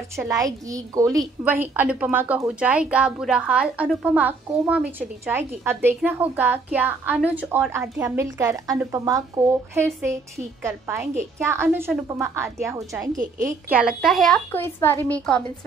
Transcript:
चलाएगी गोली। वहीं अनुपमा का हो जाएगा बुरा हाल, अनुपमा कोमा में चली जाएगी। अब देखना होगा क्या अनुज और आद्या मिलकर अनुपमा को फिर से ठीक कर पाएंगे। क्या अनुज, अनुपमा, आद्या हो जाएंगे एक? क्या लगता है आपको इस बारे में? कमेंट्स।